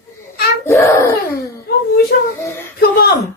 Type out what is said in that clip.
무셔. 표범.